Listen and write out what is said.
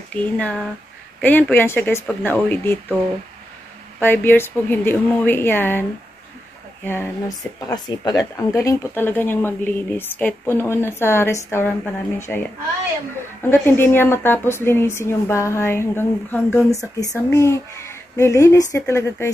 Tina. Ganyan po yan siya guys pag nauwi dito. 5 years pong hindi umuwi yan. Yan, napakasipag at ang galing po talaga niyang maglinis. Kahit po noon na sa restaurant pa namin siya. Yan. Hanggat hindi niya matapos linisin yung bahay, hanggang sa kisame, nilinis niya talaga guys.